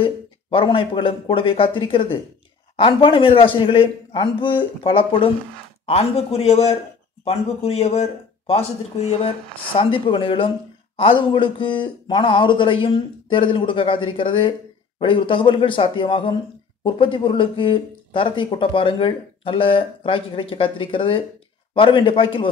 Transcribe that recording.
வருமான வாய்ப்புகளும் கூடவே காத்திருக்கிறது. அன்பான மீனராசினிகளே, அன்பு பலப்படும். அன்புக்குரியவர், பண்புக்குரியவர், பாசத்திற்குரியவர் சந்திப்பு நிகழும். அது உங்களுக்கு மன ஆறுதலையும் தேர்தலும் கொடுக்க காத்திருக்கிறது. வெளியூர் தகவல்கள் சாத்தியமாகும். உற்பத்தி பொருளுக்கு தரத்தை கூட்ட பாருங்கள். நல்ல கிராக்கி கிடைக்க காத்திருக்கிறது. வரவேண்டிய பாக்கில்.